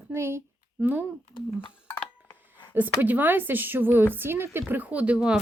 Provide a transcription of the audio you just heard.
Ну, сподіваюся, що ви оціните. Приходив.